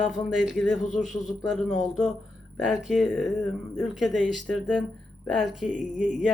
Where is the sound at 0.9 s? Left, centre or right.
Left.